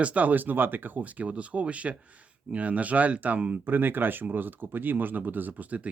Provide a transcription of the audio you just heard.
Перестало існувати Каховське водосховище. На жаль, там при найкращому розвитку подій можна буде запустити.